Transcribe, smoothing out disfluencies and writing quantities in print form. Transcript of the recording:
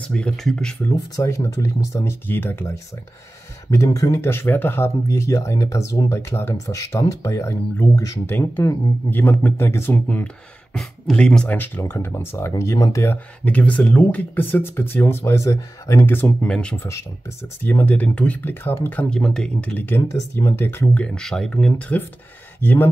Wäre typisch für Luftzeichen. Natürlich muss da nicht jeder gleich sein. Mit dem König der Schwerter haben wir hier eine Person bei klarem Verstand, bei einem logischen Denken, jemand mit einer gesunden Lebenseinstellung, könnte man sagen. Jemand, der eine gewisse Logik besitzt, beziehungsweise einen gesunden Menschenverstand besitzt. Jemand, der den Durchblick haben kann, jemand, der intelligent ist, jemand, der kluge Entscheidungen trifft. Jemand,